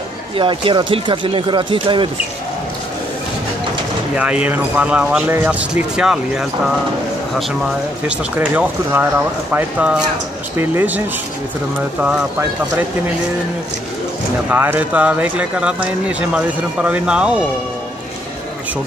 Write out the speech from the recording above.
Já, gera tilkall til einhverja titla í vetur? Já, ég vil nú fara varlega í allt slíkt hjal. Ég held að það sem að fyrsta skref hjá okkur, það er að bæta spil liðsins. Við þurfum auðvitað að bæta breiddina í liðinu. Þannig að það er auðvitað veikleikar þarna inni sem að við þurfum bara að vinna á og svo.